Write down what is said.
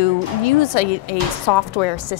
Use a software system.